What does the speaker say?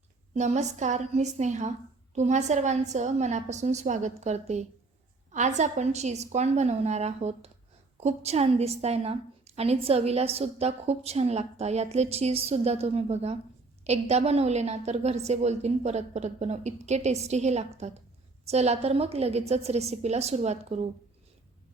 नमस्कार, मी स्नेहा तुम्हा सर्वांचं मनापासून स्वागत करते. आज आपण चीज कॉर्न बनवणार आहोत. खूप छान दिसताय ना आणि चवीला सुद्धा खूप छान लागता. यातले चीजसुद्धा तुम्ही बघा, एकदा बनवले ना तर घरचे बोलतील परत परत बनव, इतके टेस्टी हे लागतात. चला तर मग लगेचच रेसिपीला सुरुवात करू.